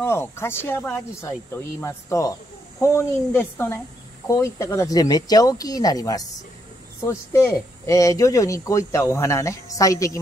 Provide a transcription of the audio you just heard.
の柏葉アジサイと言いますと、放任ですとね、こういった形でめっちゃ大きになります。そして、徐々にこういったお花ね、咲いてき